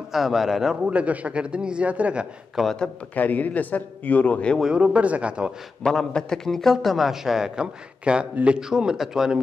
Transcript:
ئامارانە ڕوو لە گەشەکردنی زیاترەکە، کەواتە کاریگەری لەسەر یۆرۆ هەیە و یۆرۆ بەرزەکاتەوە. بەڵام بە technical تەماشایەکەم کە لە کوێ من ئەتوانم.